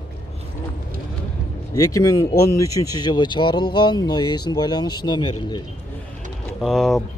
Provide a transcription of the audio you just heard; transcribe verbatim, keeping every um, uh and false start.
Эки миң он үчүнчү жылы чыгарылган, мына ээсинин байланыш номери.